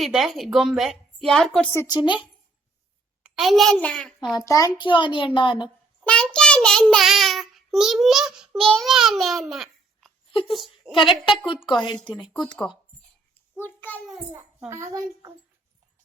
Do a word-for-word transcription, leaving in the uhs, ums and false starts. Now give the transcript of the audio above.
ಇದೆ ಈ ಗೊಂಬೆ. ಯಾರು ಕೊಡ್ಸಿದ್ ಚಿನ್ನಿ? ಅಣ್ಣನ. Thank you ಅನಿ ಅಣ್ಣ ಅನು. ನಂಗೆ ಅಣ್ಣ, ನಿಮ್ನೆ ನೀವೇ ಅಣ್ಣ. ಕರೆಕ್ಟಾಗಿ ಕೂತ್ಕೋ, ಹೇಳ್ತೀನಿ, ಕೂತ್ಕೋ. ಕುತ್ಕೊಳ್ಳಲ್ಲ. ಆಮೇಲೆ.